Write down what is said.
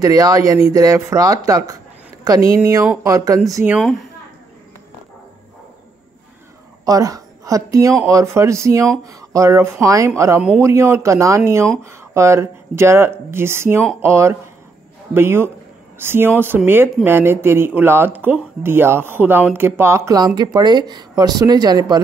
दरिया यानी दरिया फरात तक कनीनियों और कंजियों और हत्तियों और फर्जियों और रफाइम और अमूरियों और कनानियों और जरजिसियों और बयूसियों समेत मैंने तेरी औलाद को दिया। खुदावंद के पाक कलाम के पढ़े और सुने जाने पर।